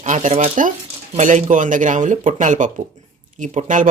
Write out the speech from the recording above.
ఆ తర్వాత మళ్ళీ ఇంకో 100 గ్రాములు పుట్నాల పప్పు. ఈ పుట్నాల